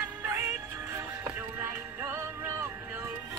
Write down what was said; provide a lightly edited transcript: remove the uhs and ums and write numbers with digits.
Breakthrough, no right, no wrong, no.